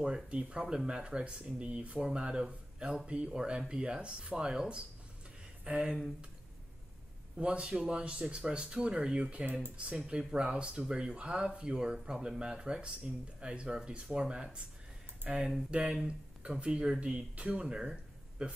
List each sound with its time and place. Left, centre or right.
0.0 s speech: right
3.1 s speech: right
7.3 s speech: right